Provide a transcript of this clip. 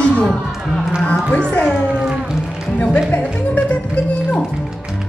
Ah, pois é. Meu bebê, eu tenho um bebê pequenino.